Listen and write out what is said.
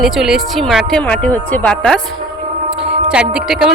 চলে এসেছি মাঠে, মাঠে হচ্ছে বাতাস, চারদিকটা কেমন।